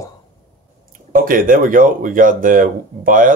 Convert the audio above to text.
Okay, there we go. We got the BIOS.